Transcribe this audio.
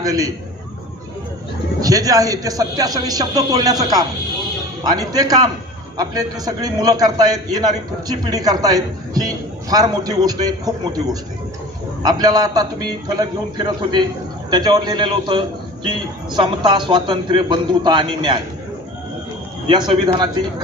लागले. हे जे आहे ते सत्यासवी शब्द तोडण्याचं काम आणि ते काम आपल्यातली सगळी मुलं करतायत, येणारी पुढची पिढी करतायत. ही फार मोठी गोष्ट आहे, खूप मोठी गोष्ट आहे. आपल्याला आता तुम्ही फलक घेऊन फिरत होते, त्याच्यावर लिहिलेलं होतं की समता, स्वातंत्र्य, बंधुता आणि न्याय या संविधानाची.